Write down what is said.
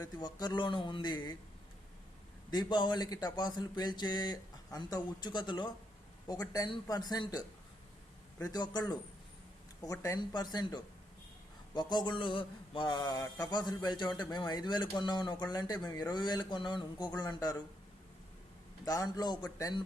ప్రతి ఒక్కరిలోనూ ఉంది. దీపావళికి టపాసులు పేల్చే అంత ఉత్సుకతలో ఒక 10% ప్రతి ఒక్కళ్ళు ఒక 10% ఒక్కొక్కళ్ళు మా టపాసులు పేల్చామంటే మేము 5,000 కొన్నామని ఒకళ్ళు అంటే, మేము 20,000 కొన్నామని ఇంకొకళ్ళు అంటారు. దాంట్లో ఒక 10.